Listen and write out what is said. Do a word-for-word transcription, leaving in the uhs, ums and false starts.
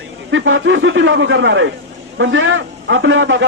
ती पाचवी सूची लागू करणार आहे. म्हणजे आपल्या भागात.